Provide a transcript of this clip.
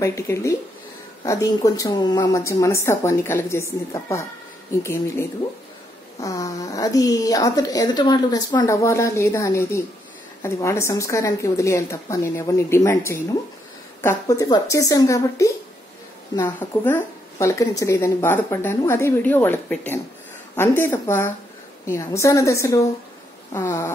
బయటికి వెళ్ళి అది ఇంకొంచెం మా మధ్య మనస్తాపాన్ని కలగజేసింది తప్ప ఇంకేమీ లేదు. అది ఎదుటి వాళ్ళు రెస్పాండ్ అవ్వాలా లేదా అనేది అది వాళ్ళ సంస్కారానికి వదిలేయాలి తప్ప నేను ఎవరిని డిమాండ్ చేయను. కాకపోతే వర్క్ చేశాను కాబట్టి నా హక్కుగా పలకరించలేదని బాధపడ్డాను. అదే వీడియో వాళ్ళకి పెట్టాను, అంతే తప్ప నేను అవసాన దశలో.